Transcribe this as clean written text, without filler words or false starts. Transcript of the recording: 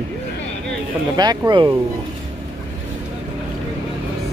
From the back row.